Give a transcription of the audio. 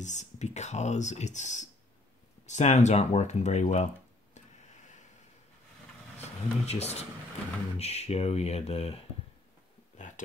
Because its sounds aren't working very well. So let me just show you that.